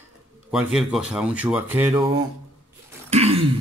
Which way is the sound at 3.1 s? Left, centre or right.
Centre.